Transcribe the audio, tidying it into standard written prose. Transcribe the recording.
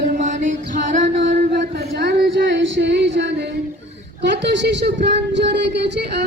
মানিক হারানোর ব্যথা যার যায় সেই জানে, কত শিশু প্রাণ ঝরে গেছে।